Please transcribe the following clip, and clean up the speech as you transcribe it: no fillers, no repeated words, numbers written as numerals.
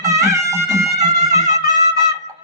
(no speech)